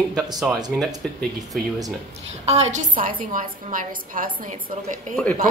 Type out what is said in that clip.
About the size, I mean, that's a bit big for you, isn't it? Just sizing wise for my wrist personally, it's a little bit big.